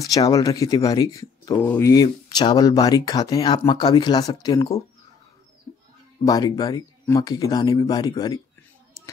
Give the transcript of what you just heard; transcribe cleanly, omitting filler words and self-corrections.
चावल रखे थे बारीक, तो ये चावल बारीक खाते हैं। आप मक्का भी खिला सकते हैं उनको, बारीक बारीक मक्के के दाने भी बारीक बारीक।